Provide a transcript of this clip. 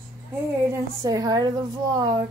Hey Aiden, say hi to the vlog.